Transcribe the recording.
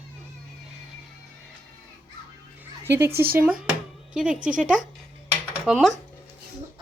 কি দেখছিস রে মা? কি দেখছিস এটা মাম্মা?